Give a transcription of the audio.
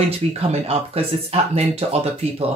To be coming up because it's happening to other people.